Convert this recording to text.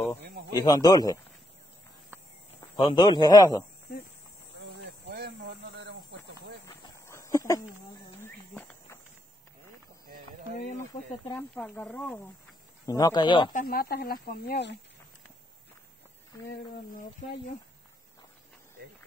Y son dulces. Son dulces esos. Sí. Pero después mejor no le hubiéramos puesto fuego. Sí, porque le hubiéramos puesto trampa al garrobo. Y no cayó. Todas estas matas se las comió. Pero no cayó.